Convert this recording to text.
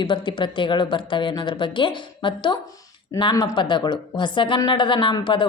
ವಿಭಕ್ತಿ ಪ್ರತ್ಯಯಗಳು ಬರ್ತವೆ ಅನ್ನೋದ್ರ ಬಗ್ಗೆ ಮತ್ತು ನಾಮಪದಗಳು, ಹೊಸಗನ್ನಡದ ನಾಮಪದಗಳು.